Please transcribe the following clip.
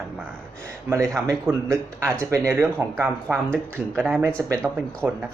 านมา มันเลยทำให้คุณนึกอาจจะเป็นในเรื่องของการความนึกถึงก็ได้ไม่จำเป็นต้องเป็นคนนะ